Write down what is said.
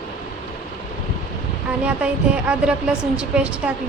आणि आता इथे अद्रक लसूणची पेस्ट टाकली.